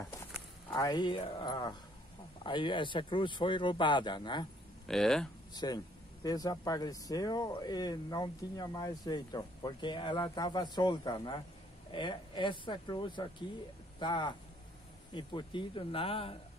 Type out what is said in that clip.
Aí essa cruz foi roubada, né? É? Sim. Desapareceu e não tinha mais jeito, porque ela estava solta, né? Essa cruz aqui está embutida na